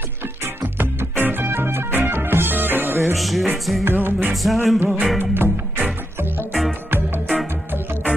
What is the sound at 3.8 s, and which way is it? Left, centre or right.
Music, right.